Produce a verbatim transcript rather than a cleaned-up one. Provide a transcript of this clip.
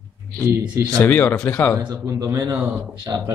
Y sí, ya Se vio reflejado. Con esos puntos menos ya.